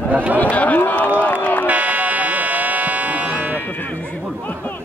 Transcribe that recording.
Αυτό το συμβόλαιο.